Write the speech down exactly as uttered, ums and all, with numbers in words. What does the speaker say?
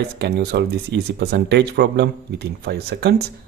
Can you solve this easy percentage problem within five seconds?